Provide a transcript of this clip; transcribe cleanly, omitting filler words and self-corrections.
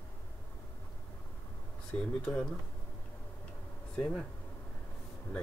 Same ही तो है ना, सेम है। नहीं।